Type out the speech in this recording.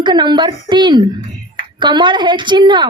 Number 3, कमळ हे चिन्ह.